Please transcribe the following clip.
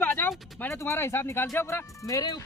आ जाओ, मैंने तुम्हारा हिसाब निकाल दिया पूरा। मेरे।